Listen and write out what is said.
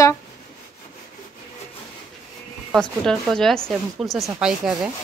Scooter को जो है शैम्पू से सफाई कर रहे हैं।